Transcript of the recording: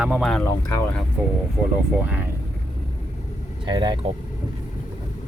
เมื่อวานลองเข้าแล้วครับ 4 low 4 high ใช้ได้ครบ